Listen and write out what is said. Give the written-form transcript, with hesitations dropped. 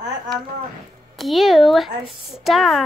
I'm not. You stop.